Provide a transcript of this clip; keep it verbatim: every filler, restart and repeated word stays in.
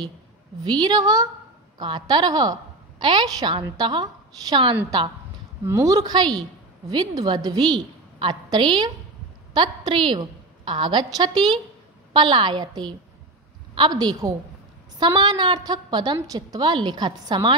वीरः कातरः, अशान्तः शान्ता, मूर्खैः विद्वद्भिः, अत्रैव तत्रैव, आगच्छति पलायते। अब देखो, समानार्थक पदम चित्वा लिखत। समान।